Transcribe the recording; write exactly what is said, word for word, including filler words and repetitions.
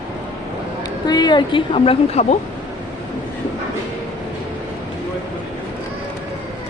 তো এই আর কি, আমরা এখন খাবো।